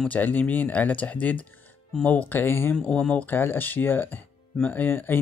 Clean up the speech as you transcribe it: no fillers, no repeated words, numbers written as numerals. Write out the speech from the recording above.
المتعلمين على تحديد موقعهم وموقع الأشياء.